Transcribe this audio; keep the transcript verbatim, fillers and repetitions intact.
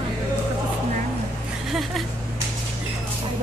Tapos na.